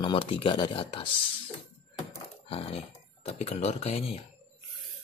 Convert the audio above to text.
Nomor 3 dari atas. Nah, ini tapi kendor kayaknya ya.